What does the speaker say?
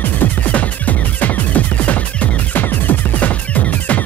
(no speech)